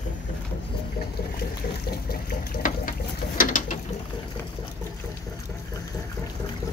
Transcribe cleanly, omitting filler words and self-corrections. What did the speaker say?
(no speech)